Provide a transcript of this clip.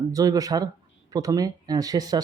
জৈব সার প্রথমে সেচ চাষ।